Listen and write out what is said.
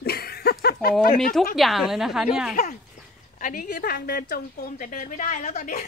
โอ้มีทุกอย่างเลยนะคะเนี่ย อันนี้คือทางเดินจงกรมแต่เดินไม่ได้แล้วตอนนี้